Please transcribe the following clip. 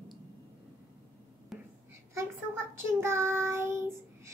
Thanks for watching, guys.